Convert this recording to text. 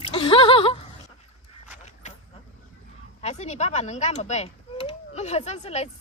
还是你爸爸能干，宝贝。妈妈上次来。